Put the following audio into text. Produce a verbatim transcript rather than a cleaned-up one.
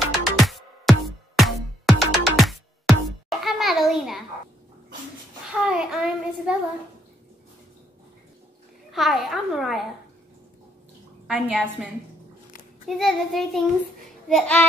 I'm Adelina. Hi, I'm Isabella. Hi, I'm Mariah. I'm Yasmin. These are the three things that I